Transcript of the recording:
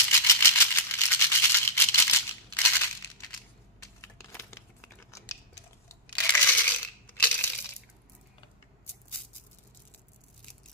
(no speech)